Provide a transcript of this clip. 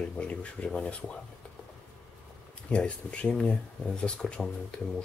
Możliwość używania słuchawek. Ja jestem przyjemnie zaskoczony tym.